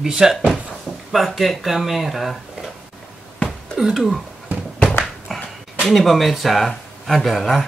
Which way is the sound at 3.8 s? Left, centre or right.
Centre.